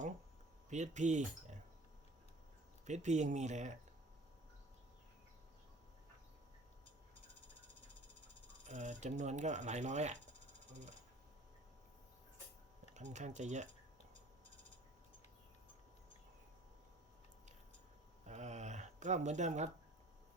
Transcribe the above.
PSP PSP ยังมีเลยฮะ จำนวนก็หลายร้อยอ่ะ ค่อนข้างจะเยอะ ก็เหมือนเดิมครับ